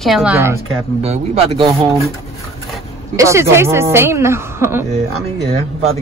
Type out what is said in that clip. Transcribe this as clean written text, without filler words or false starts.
Can't lie. John's capping, but we about to go home. It should taste the same though. Yeah, I mean, yeah. About to